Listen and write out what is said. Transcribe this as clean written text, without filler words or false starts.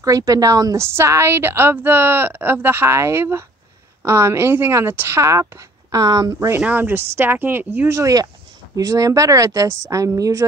Scraping down the side of the hive. Anything on the top. Right now I'm just stacking it. Usually I'm better at this. I'm usually